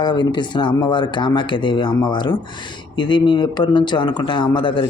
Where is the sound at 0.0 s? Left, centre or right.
Centre.